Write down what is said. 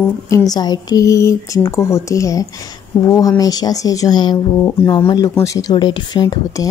Anxiety जिनको होती है वो हमेशा से जो है वो नॉर्मल लोगों से थोड़े डिफरेंट होते हैं।